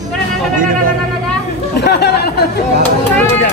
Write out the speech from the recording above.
Hindi na.